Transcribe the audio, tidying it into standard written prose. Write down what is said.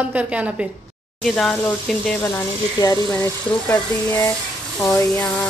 बंद करके आना। फिर की दाल और टिंडे बनाने की तैयारी मैंने शुरू कर दी है और यहाँ।